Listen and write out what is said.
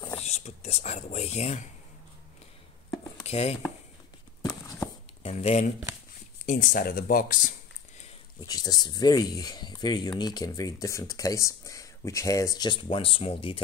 Let's just put this out of the way here. Okay. And then inside of the box, which is this very, very unique and very different case, which has just one small detail.